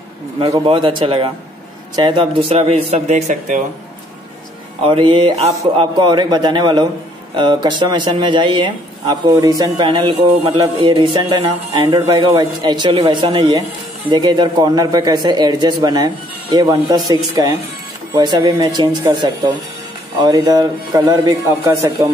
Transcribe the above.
मेरे को बहुत अच्छा लगा। चाहे तो आप दूसरा भी सब देख सकते हो। और ये आपको और एक बताने वाला हूँ, कस्टमाइजेशन में जाइए, आपको रिसेंट पैनल को, मतलब ये रिसेंट है ना, एंड्रॉइड पाई का एक्चुअली वैसा नहीं है। देखिए इधर कॉर्नर पे कैसे एडजस्ट बना है, ये OnePlus 6 का है, वैसा भी मैं चेंज कर सकता हूँ। और इधर कलर भी आप कर सकते हो।